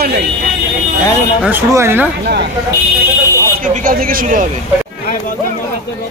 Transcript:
শুরু হয়নি না? আজকে বিকাল থেকে শুরু হবে।